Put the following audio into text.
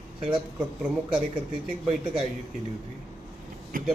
सगळ्या प्रमुख कार्यकर्त्यांची एक बैठक आयोजित केली होती. त्या.